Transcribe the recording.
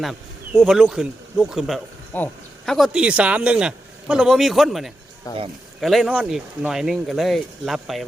น้ำปู่เพิ่นลุกขึ้น ลุกขึ้นไป อ๋อ หาก็ตี 3 หนึ่งน่ะ มันละบ่มีคนมาเนี่ย ครับ ก็เลยนอนอีกหน่อยนึงก็เลยหลับไป